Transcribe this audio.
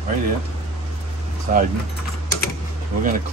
Right here, siding. We're going to